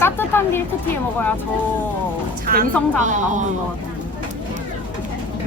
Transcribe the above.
따뜻한 밀크티에 먹어야 저 감성잔에 나오는 것 같아요.